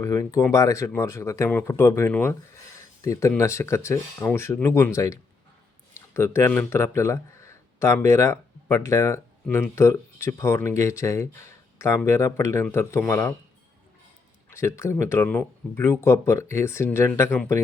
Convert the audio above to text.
भिवेन किंवा बाराक्सेट मारू शकता, त्यामुळे फुटवा भिवेन व ते तणनाशकाचे अंश निघून जाईल. तर त्यानंतर आपल्याला तांबेरा पडल्यानंतरची फवारणी घ्यायची आहे. तांबेरा पडल्यानंतर तुम्हाला शेतकरी मित्रांनो, ब्ल्यू कॉपर हे सिंजेंटा कंपनी.